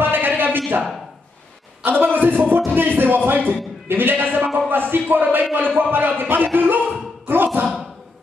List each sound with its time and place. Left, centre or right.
0.0 s a sound: right
1.9 s speech: right
2.5 s music: right
3.9 s speech: right